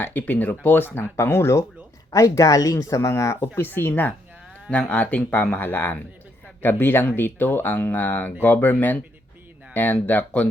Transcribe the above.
Ipinropose ng Pangulo ay galing sa mga opisina ng ating pamahalaan. Kabilang dito ang government and